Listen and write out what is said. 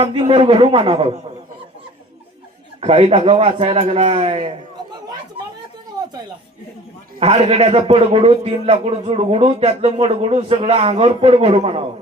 अगदी मरघडू म्हणावं. काही लागा वाचायला लागलाय. मग वाच, मला येतोय का वाचायला? आडगड्याचा पडगुडू, तीन लाकूड जुडगुडू, त्यातलं मडगुडू, सगळं अंगावर पडगुडू म्हणावं.